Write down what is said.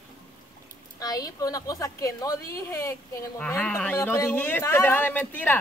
Ahí fue una cosa que no dije en el momento que me lo dijiste, deja de mentira.